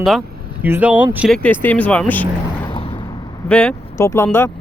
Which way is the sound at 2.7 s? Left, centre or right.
Left.